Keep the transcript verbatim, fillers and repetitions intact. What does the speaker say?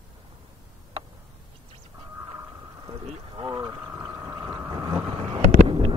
Vas-y.